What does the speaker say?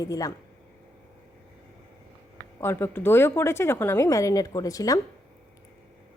দিলাম। অল্প একটু দইও পড়েছে যখন আমি ম্যারিনেট করেছিলাম।